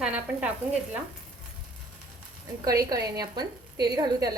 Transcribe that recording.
छान आपण टाकून घेतला आणि कळी कळीने आपण तेल घालू त्याला.